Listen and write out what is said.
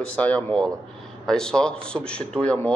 E sai a mola. Aí só substitui a mola.